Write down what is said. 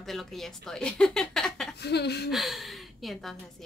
De lo que ya estoy. Y entonces sí.